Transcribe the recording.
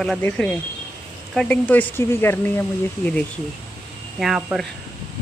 वाला देख रहे हैं, कटिंग तो इसकी भी करनी है मुझे। ये देखिए यहाँ पर।